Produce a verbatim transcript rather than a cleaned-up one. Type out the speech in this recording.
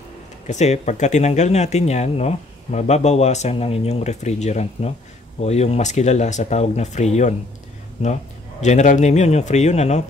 Kasi pagka tinanggal natin yan, no, mababawasan ng inyong refrigerant, no, o yung mas kilala sa tawag na freon, no. General name yun, yung freon, ano.